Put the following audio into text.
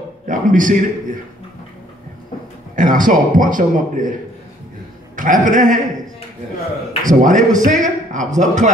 Y'all can be seated. Yeah. And I saw a bunch of them up there clapping their hands. So while they were singing, I was up clapping.